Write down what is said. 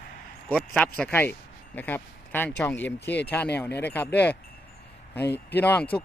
กด subscribe นะครับทางช่อง MK Channel เนี่ยนะครับเด้อ ให้พี่น้องทุก